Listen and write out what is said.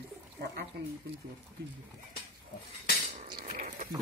Con ốc con chuột kinh.